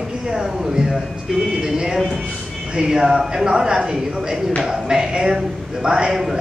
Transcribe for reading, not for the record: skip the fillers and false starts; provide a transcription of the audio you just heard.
Cái người chưa có gì từ như em thì em nói ra thì có vẻ như là mẹ em rồi ba em rồi.